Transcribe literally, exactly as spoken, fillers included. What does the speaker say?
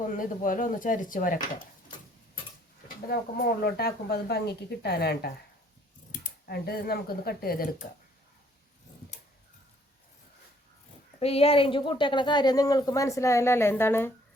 ഒന്ന് ഇതുപോലെ ഒന്ന് ചരിച്ച് വരക്കാം. അപ്പം നമുക്ക് മുകളിലോട്ടാക്കുമ്പോൾ അത് ഭംഗിക്ക് കിട്ടാനാണ് കേട്ടോ. എന്നിട്ട് നമുക്കൊന്ന് കട്ട് ചെയ്തെടുക്കാം. അപ്പോൾ ഈ അരയിഞ്ച് കൂട്ടിയേക്കണ കാര്യം നിങ്ങൾക്ക് മനസ്സിലായല്ലോ അല്ലേ? എന്താണ്?